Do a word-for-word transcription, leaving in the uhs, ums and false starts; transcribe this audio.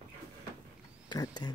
God damn.